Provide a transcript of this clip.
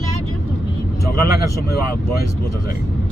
ঝগড়া লাগার সময় ভয়েস বোঝা যায়।